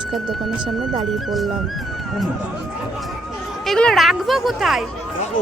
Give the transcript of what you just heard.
ফুচকার দোকানের সামনে দাঁড়িয়ে পড়লাম। এগুলো রাখবো কোথায়?